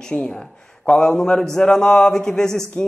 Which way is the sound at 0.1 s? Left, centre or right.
Left.